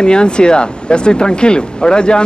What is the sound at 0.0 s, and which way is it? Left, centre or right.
Speech, left.